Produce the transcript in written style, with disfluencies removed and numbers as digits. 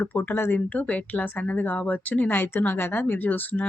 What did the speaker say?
పూటలా తింటూ weight loss అనేది కావచ్చు. నేను అవుతున్నా కదా, మీరు చూస్తున్నా.